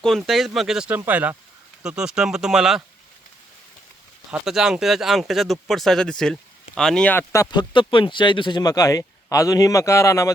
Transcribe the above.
कोणत्याही मक्याचा स्टंप पाहिला तर तो स्टंप तुम्हाला हाताच्या अंगठ्याच्या दुप्पट साईजचा दिसेल. आणि आत्ता फक्त 45 दिवसाची मका आहे. अजून ही मका रानामध्ये.